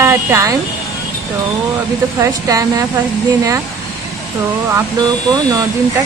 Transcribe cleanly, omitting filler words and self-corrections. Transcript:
Time. तो अभी तो फर्स्ट टाइम है, फर्स्ट दिन है, तो आप लोगों को 9 दिन तक।